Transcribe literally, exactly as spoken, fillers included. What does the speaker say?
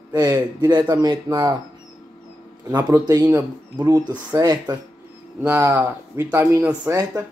é, diretamente na, na proteína bruta certa, na vitamina certa.